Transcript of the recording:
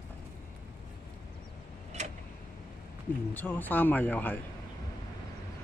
年初三啊，又係。